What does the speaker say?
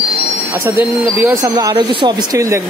আচ্ছা, দেন ভিউয়ার্স আমরা আরো কিছু অফিস টেবিল দেখবো।